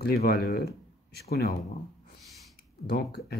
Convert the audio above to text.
Les valeurs شكون هما؟ Donc.